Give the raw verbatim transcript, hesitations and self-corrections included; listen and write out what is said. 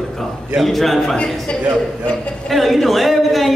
the car. Yeah. And you trying to finance it. Yep, yep. Hell, you doing everything.